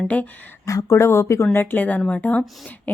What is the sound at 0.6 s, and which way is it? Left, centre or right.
Speech, left.